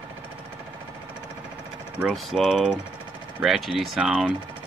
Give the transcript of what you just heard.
Real slow, ratchety sound.